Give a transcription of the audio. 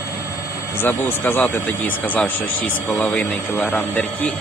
Забув сказати, тоді сказав, що 6,5 кг дерті.